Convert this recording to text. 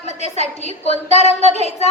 साठी कोणता रंग घ्यायचा?